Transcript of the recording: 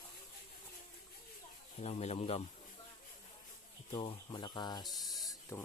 Kailangan may langgam. Ito malakas. Itong